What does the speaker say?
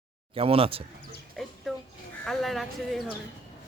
কেমন আছে? এই তো আল্লাহ রাখছে যেইভাবে।